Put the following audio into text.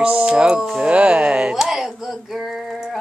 So good. What a good girl.